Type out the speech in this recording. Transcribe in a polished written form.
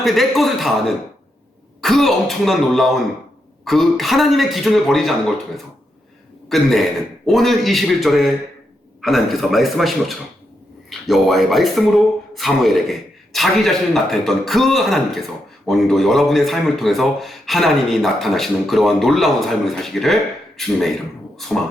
앞에 내 것을 다하는 그 엄청난 놀라운 그 하나님의 기준을 버리지 않은 걸 통해서 끝내는 오늘 21절에 하나님께서 말씀하신 것처럼 여호와의 말씀으로 사무엘에게 자기 자신을 나타냈던 그 하나님께서 오늘도 여러분의 삶을 통해서 하나님이 나타나시는 그러한 놀라운 삶을 사시기를 주님의 이름으로 소망합니다.